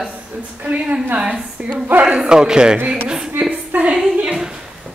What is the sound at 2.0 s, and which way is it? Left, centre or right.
Speech, centre.